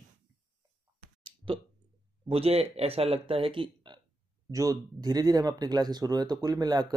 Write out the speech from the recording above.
तो मुझे ऐसा लगता है कि जो धीरे धीरे हम अपनी क्लासेस शुरू है, तो कुल मिलाकर।